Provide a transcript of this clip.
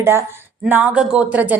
നാഗഗോത്ര.